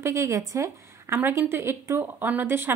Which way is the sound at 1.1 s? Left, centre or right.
Right.